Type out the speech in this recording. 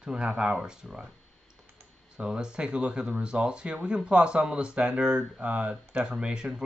2.5 hours to run. So let's take a look at the results here. We can plot some of the standard deformation. For